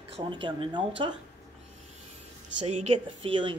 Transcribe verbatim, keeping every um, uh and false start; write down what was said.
Konica Minolta. So you get the feeling.